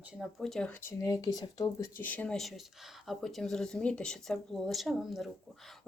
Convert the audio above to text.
Чи на потяг, чи на якийсь автобус, чи ще на щось, а потім зрозумієте, що це було лише вам на руку.